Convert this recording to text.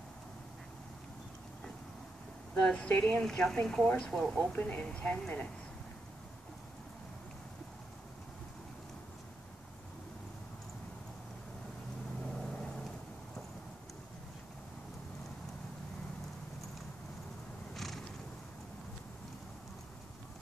The stadium jumping course will open in 10 minutes.